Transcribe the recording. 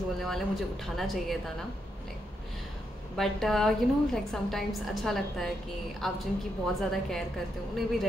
बोलने वाले मुझे उठाना चाहिए था ना, like but you know like sometimes अच्छा लगता है कि आप जिनकी बहुत ज़्यादा केयर करते हो उन्हें भी।